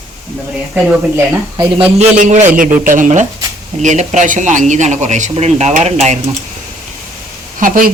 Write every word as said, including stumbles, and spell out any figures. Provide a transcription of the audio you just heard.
എന്താ പറയുക, കരുവേപ്പിന്റെയാണ്. അതിൽ മല്ലിയിലയും കൂടെ അതിലിടും കേട്ടോ. നമ്മൾ മല്ലിയില പ്രാവശ്യം വാങ്ങിയതാണ്, കുറേശ്ശെ ഇവിടെ ഉണ്ടാവാറുണ്ടായിരുന്നു. അപ്പോൾ.